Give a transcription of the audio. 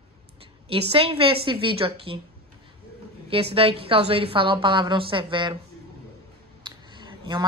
E sem ver esse vídeo aqui. Que esse daí que causou ele falar um palavrão severo. Em uma